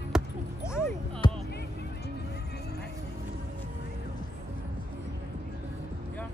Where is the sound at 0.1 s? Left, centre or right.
Centre.